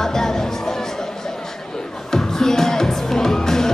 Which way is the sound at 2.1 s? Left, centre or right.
Centre.